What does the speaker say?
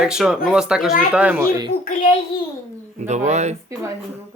Так що ми вас також вітаємо і. Україні. Давай. Співай гімн.